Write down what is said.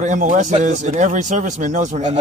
What an MOS is, and every serviceman knows what an